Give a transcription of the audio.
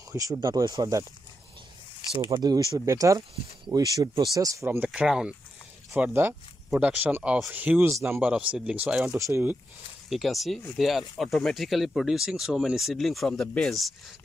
We should not wait for that. So for this, we should process from the crown for the production of huge number of seedlings. So I want to show you. You can see they are automatically producing so many seedlings from the base.